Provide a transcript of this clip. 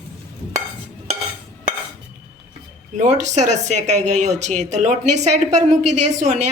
લોટ સરસ શેકાઈ ગયો છે, તો લોટને સાઈડ પર મૂકી દેશું અને